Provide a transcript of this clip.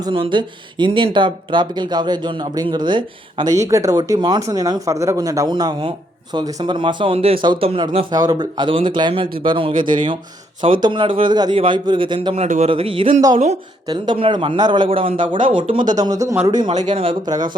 வந்து Indian tropical coverage zone அப்படிங்கிறது அந்த ஈக்குவேட்டரை ஒட்டி மான்சூன் என்னாகும் ஃபர்தராக கொஞ்சம் டவுன் ஆகும். ஸோ டிசம்பர் மாதம் வந்து சவுத் தமிழ்நாடு தான் ஃபேவரபிள். அது வந்து கிளைமேட் பேர் உங்களுக்கே தெரியும். சவுத் தமிழ்நாடு வர்றதுக்கு அதிக வாய்ப்பு இருக்குது தென் தமிழ்நாடு வர்றதுக்கு. இருந்தாலும் தென் தமிழ்நாடு மன்னார் வளைகுடா வந்தால் கூட ஒட்டுமொத்த தமிழகத்துக்கு மறுபடியும் மழைக்கான வாய்ப்பு பிரகாசம்.